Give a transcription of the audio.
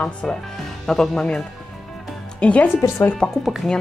На тот момент. И я теперь своих покупок не